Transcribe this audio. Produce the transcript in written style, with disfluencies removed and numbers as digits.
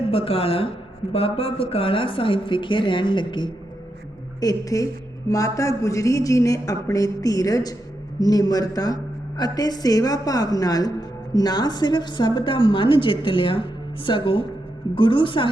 بکالا بابا بکالا صاحب وکھے رہن لگے۔ ایتھے ماتا گجری جی نے اپنے دھیرج، نمرتا اتے سیوا بھاو نال نہ صرف سب دا من جت لیا، سگوں گرو صاحب۔